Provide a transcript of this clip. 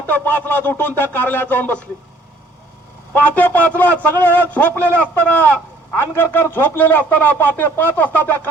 5लाच उठून त्या कार्यालयात जाऊन बसली. पहाटे 5ला सगळे झोपलेले असताना, अनगरकर झोपलेले असताना पहाटे 5 वाजता त्या.